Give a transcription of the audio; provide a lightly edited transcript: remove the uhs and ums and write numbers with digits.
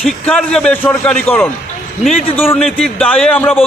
শিক্ষার যে বেসরকারিকরণ, নিট দুর্নীতির দায়ে আমরা।